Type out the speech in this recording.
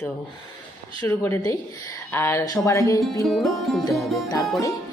তো শুরু করে দেই। আর সবার আগে এই পিনগুলো খুলতে হবে, তারপরে।